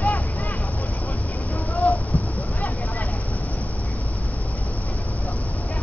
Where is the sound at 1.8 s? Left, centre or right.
Left.